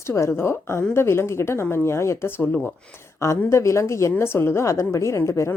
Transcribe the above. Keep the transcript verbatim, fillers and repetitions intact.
வருதோ அந்த விலங்குகிட்ட நம்ம நியாயத்தை சொல்லுவோம். அந்த விலங்கு என்ன சொல்லுதோ அதன்படி ரெண்டு பேரும்.